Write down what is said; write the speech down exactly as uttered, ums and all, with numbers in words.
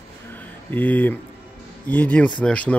И единственное, что нам